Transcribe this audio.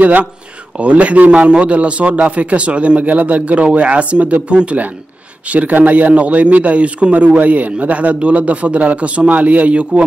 Oo 6dii maalmood ee lasoo dhaafay ka socday magaalada Garowe ee caasimada Puntland. Shirkan ayaa noqday mid ay isku mari waayeen madaxda dowladda federaalk Soomaaliya iyo kuwa.